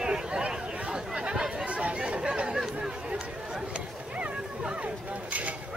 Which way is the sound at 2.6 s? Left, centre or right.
Centre.